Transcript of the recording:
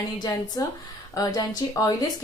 आणि ज्यांची oily skin.